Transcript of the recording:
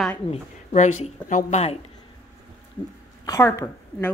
Biting me. Rosie, don't bite. Harper, no.